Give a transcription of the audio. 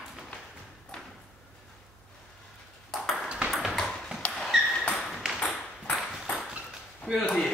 4 10.